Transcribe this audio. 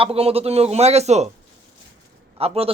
আপুকে মতো তুমিও ঘুমায় গেছো? আপুরা তো।